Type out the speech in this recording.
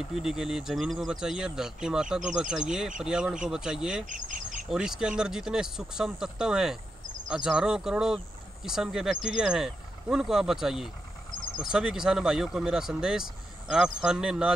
पीढ़ी के लिए ज़मीन को बचाइए, धरती माता को बचाइए, पर्यावरण को बचाइए। और इसके अंदर जितने सूक्ष्म तत्व हैं, हज़ारों करोड़ों किस्म के बैक्टीरिया हैं, उनको आप बचाइए। तो सभी किसान भाइयों को मेरा संदेश, आप फाने ना।